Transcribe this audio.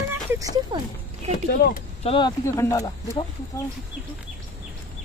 64। चलो चलो आती के खंडाला दिखाओ 2064।